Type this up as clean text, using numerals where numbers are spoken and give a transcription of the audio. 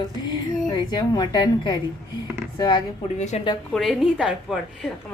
হয়েছে mutton curry. So আগে পরিবেশনটা করে নিই, তারপর।